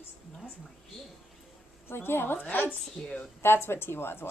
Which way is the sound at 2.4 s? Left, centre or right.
Left.